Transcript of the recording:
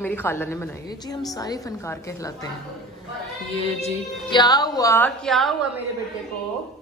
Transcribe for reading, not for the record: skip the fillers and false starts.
मेरी खाला ने बनाई है जी। हम सारे फनकार कहलाते हैं। ये जी क्या हुआ, क्या हुआ मेरे बेटे को?